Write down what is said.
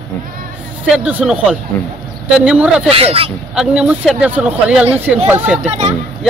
Sedd suñu xol. Te ni mu rafetee ak ni mu seddee suñu xol, yàlla na seen xol sedd.